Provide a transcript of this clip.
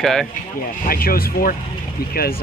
Okay. Yeah, I chose 4 because